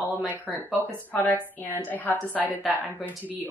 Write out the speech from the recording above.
All of my current Focus products, and I have decided that I'm going to be